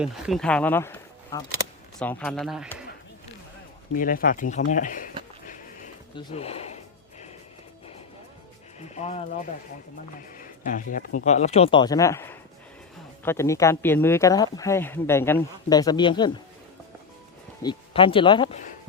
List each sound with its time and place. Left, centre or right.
0.0 s speech: centre
3.9 s speech: left
6.1 s speech: left
8.8 s speech: left
17.6 s speech: centre